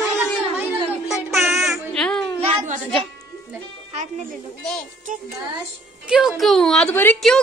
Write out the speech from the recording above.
हाथ में ले लो। क्यों क्यों आज बरे क्यों?